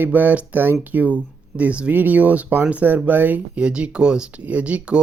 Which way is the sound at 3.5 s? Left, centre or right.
Centre.